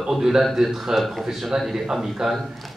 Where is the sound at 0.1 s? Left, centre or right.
Centre.